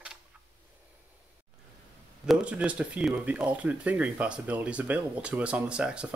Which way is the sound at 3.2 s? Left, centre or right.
Centre.